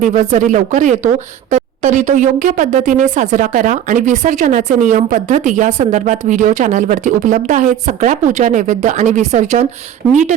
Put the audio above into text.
दिवस जरी लवकर येतो तरी तो योग्य पद्धतीने साजरा करा आणि विसर्जनाचे नियम पद्धती या संदर्भात व्हिडिओ चॅनलवरती उपलब्ध आहेत. सगळ्या पूजा, नैवेद्य आणि विसर्जन नीट.